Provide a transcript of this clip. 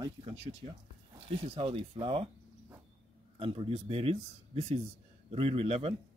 You can shoot here. This is how they flower and produce berries. This is Ruiru 11.